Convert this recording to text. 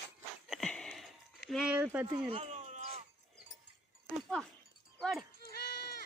நான் பத்துங்கிறேன். போடு.